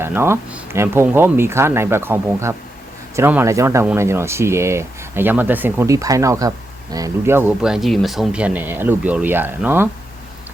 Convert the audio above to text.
နော်။ผมก็มีค่าในแบบของผมครับ ကျွန်တော်မှလည်းကျွန်တော်တန်ဖိုးနဲ့ကျွန်တော်ရှိတယ်။อย่ามาตัดสินคนที่ภายนอกครับ။လူတယောက်ကိုအပေါ်ယံကြည့်ပြီးမဆုံးဖြတ်နဲ့အဲ့လိုပြောလို့ရတယ်နော်။